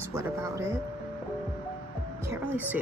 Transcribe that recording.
What about it? Can't really see.